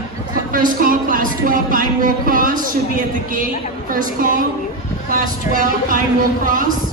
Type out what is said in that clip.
First call, class 12, fine wool cross should be at the gate. First call, class 12, fine wool cross.